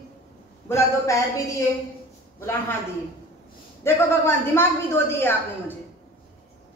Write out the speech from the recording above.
बोला दो पैर भी दिए? बोला हाँ दिए। देखो भगवान दिमाग भी दो दिए आपने मुझे।